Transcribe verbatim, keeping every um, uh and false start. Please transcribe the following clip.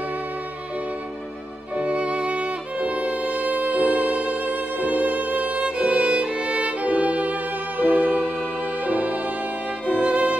(no speech)